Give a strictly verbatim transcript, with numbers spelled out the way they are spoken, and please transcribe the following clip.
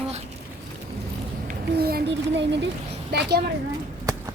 നീ ഇരിക്കുന്ന കഴിഞ്ഞിട്ട് ബാക്ക് ക്യാമറ.